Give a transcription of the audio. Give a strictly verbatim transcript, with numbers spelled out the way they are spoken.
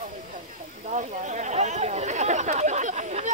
Dog's like, all right, let's go.